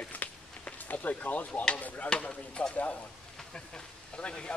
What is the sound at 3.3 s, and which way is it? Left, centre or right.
Speech, centre.